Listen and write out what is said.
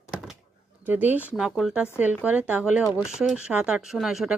যদি নকলটা সেল করে তাহলে অবশ্যই 700, 800, 900 টাকা।